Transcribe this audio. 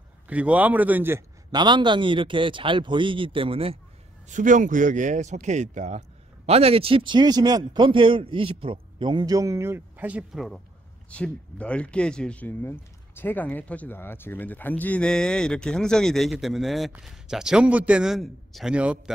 그리고 아무래도 이제 남한강이 이렇게 잘 보이기 때문에 수변구역에 속해 있다. 만약에 집 지으시면 건폐율 20%, 용적률 80%로 집 넓게 지을 수 있는 최강의 토지다. 지금 현재 단지 내에 이렇게 형성이 되어 있기 때문에, 자, 전부 때는 전혀 없다.